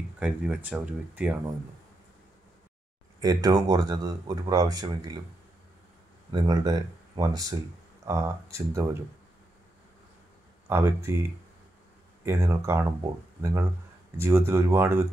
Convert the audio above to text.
കരുതി വെച്ച ഒരു വ്യക്തിയാണോ എന്ന്. ഏറ്റവും കുറഞ്ഞത് ഒരു പ്രാവശ്യമെങ്കിലും നിങ്ങളുടെ മനസ്സിൽ ആ ചിന്ത വരും. ആ വ്യക്തിയെ നിങ്ങൾ കാണുമ്പോൾ, നിങ്ങൾ ജീവിതത്തിൽ ഒരുപാട്